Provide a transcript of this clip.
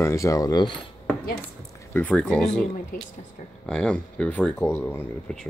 You see how it is? Yes. Before you close it. You're gonna be my taste tester. I am. Before you close it, I want to get a picture.